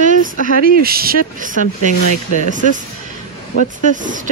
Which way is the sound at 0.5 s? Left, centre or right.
Right.